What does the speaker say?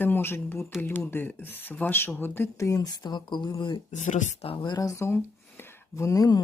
Це можуть бути люди з вашого дитинства, коли ви зростали разом. Вони